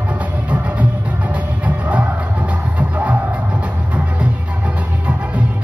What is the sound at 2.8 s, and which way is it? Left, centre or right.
Music, right.